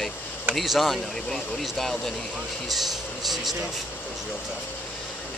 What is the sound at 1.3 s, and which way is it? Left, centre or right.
Speech, centre.